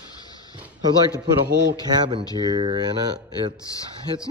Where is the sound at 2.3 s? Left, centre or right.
Centre.